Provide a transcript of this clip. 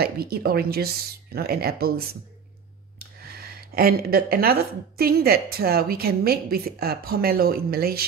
Like we eat oranges, you know, and apples. And another thing that we can make with pomelo in Malaysia.